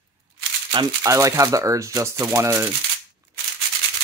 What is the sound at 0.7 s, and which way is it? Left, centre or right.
Speech, centre.